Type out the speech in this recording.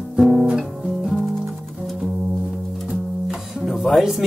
Nur weil's